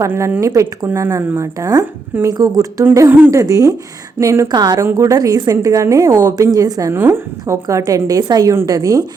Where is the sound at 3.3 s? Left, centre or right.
Right.